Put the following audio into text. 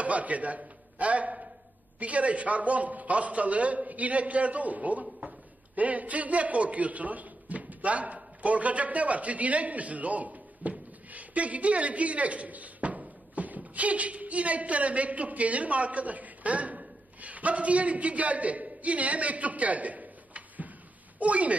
Fark eder? He? Bir kere şarbon hastalığı ineklerde olur oğlum. He? Siz ne korkuyorsunuz? Lan korkacak ne var? Siz inek misiniz oğlum? Peki diyelim ki ineksiniz. Hiç ineklere mektup gelir mi arkadaş? He? Hadi diyelim ki geldi. İneğe mektup geldi. O inek.